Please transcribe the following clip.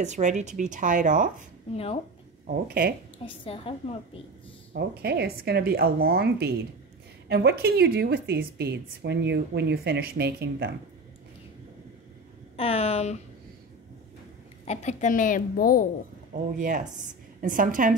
It's ready to be tied off? No. Okay. I still have more beads. Okay, it's going to be a long bead. And what can you do with these beads when you finish making them? I put them in a bowl. Oh, yes. And sometimes